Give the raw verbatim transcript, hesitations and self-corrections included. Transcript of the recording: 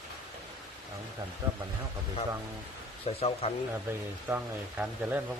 เอาสั่นก็บัดนี้เฮาก็ไปฟัง ใส่เสาขัน เอ่อไปฟังไอ้ขันเจริญพระ